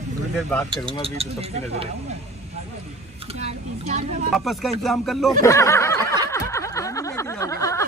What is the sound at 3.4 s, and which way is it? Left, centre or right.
Vehicle, right.